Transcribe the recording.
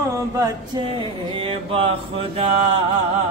बच्चे बाखुदा।